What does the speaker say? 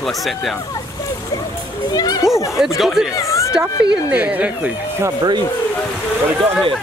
I sat down. Woo, we got here. It's stuffy in there. Yeah, exactly. Can't breathe. But we got here.